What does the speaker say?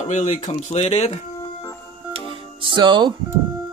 Really completed. So.